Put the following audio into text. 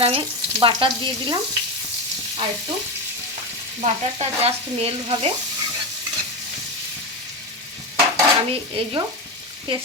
আমি বাটার দিয়ে দিলাম, আর একটু বাটারটা জাস্ট মেল্ট হবে। আমি এই যে।